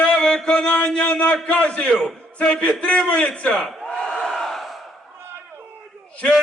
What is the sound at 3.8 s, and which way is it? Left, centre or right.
Crowd, centre.